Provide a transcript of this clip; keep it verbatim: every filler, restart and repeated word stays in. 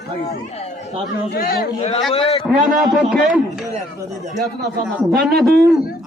রিয়ানার পক্ষে জান্নাতুল।